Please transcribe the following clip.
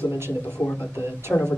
Mentioned it before, but the turnover.